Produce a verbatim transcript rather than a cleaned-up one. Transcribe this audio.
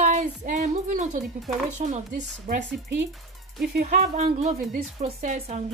Guys, uh, moving on to the preparation of this recipe. If you have hand glove in this process, hand